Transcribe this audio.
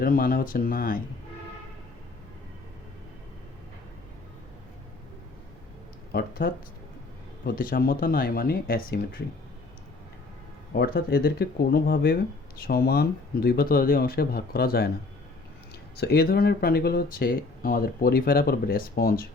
এটার মানে হচ্ছে নাই, অর্থাৎ প্রতিসাম্যতা নাই মানে অ্যাসিমেট্রি, অর্থাৎ এদেরকে কোনোভাবে সমান দুই বা ততোধিক অংশে ভাগ করা যায় না। সো এই ধরনের প্রাণীগুলো হচ্ছে আমাদের পরিফেরা পর্বের স্পঞ্জ।